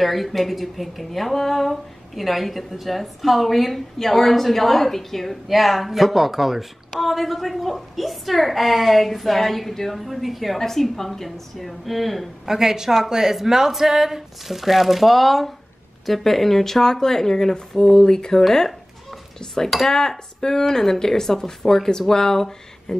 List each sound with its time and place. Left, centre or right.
0.0 s a woman's voice: centre
10.6 s a woman's voice: centre
12.4 s a woman's voice: centre
18.7 s a sound: centre
19.9 s speech: centre